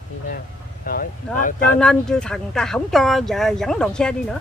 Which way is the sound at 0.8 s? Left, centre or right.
Left.